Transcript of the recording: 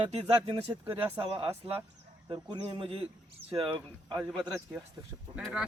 ती जातीनं शेतकरी असावा असला तर कुणी म्हणजे अजिबात राजकीय हस्तक्षेप करू नये.